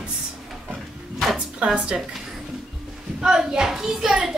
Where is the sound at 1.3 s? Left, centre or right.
Right.